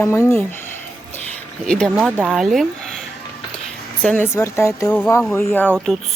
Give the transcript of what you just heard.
Мені. Ідемо далі. Це не звертайте увагу, я отут.